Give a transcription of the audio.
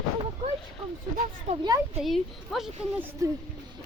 Колокольчиком сюди вставляйте і можете нести.